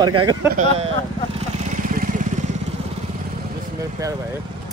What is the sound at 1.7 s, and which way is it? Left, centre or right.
Vehicle, right.